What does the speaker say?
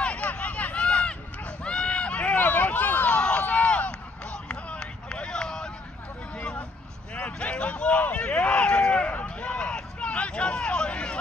Yeah, Marshall! Yeah, Jalen. Yeah!